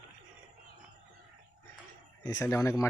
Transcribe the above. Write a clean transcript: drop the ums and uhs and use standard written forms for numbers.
এই সাইডে অনেক মাটি।